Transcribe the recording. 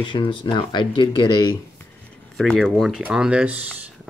Now, I did get a 3-year warranty on this.